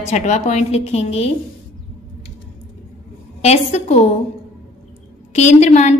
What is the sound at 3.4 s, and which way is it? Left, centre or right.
Speech, left.